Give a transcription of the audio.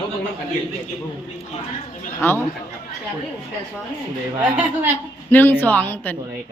เอา ผู้ใดว่า 12 ตัว ตัวใด